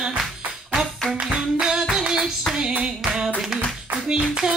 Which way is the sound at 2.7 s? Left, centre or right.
Right.